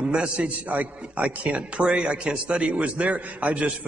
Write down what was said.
Message. I can't pray. I can't study. It was there. I just